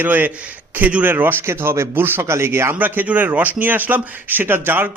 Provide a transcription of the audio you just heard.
হয়ে খেজুরের রস খেতে হবে ভোর সকালে গিয়ে। আমরা খেজুরের রস নিয়ে আসলাম, সেটা জার।